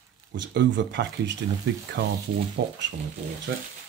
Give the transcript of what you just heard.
Was over-packaged in a big cardboard box when I bought it.